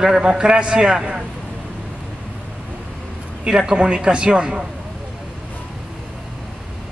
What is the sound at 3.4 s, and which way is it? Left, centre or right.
A man's voice, right.